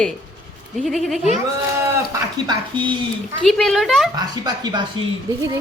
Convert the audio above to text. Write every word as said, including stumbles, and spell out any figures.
দেখি দেখি দেখি। পাখি পাখি। কি পেলো এটা? বাসি পাখি, বাসি। দেখি।